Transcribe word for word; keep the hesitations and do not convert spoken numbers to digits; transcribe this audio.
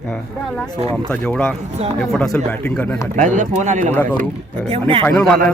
So आमचा जेवढा effort असेल बॅटिंग करण्यासाठी तेवढा करू आणि फायनल मारण्या.